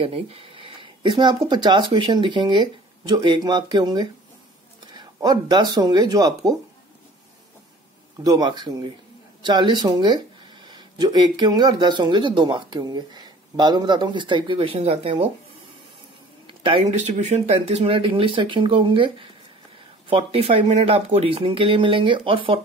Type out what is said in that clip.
या नहीं। इसमें आपको 50 क्वेश्चन दिखेंगे जो 1 मार्क के होंगे और 10 होंगे जो आपको 2 मार्क्स के होंगे, 40 होंगे जो 1 के होंगे और 10 होंगे जो 2 मार्क के होंगे। बाद में बताता हूँ किस टाइप के क्वेश्चंस आते हैं वो। Time distribution 35 minute English section को होंगे, 45 मिनट आपको रीजनिंग के लिए मिलेंगे और